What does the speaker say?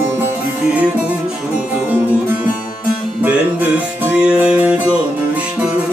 Dibi kumsuz olur mu? Ben müftüye danıştım.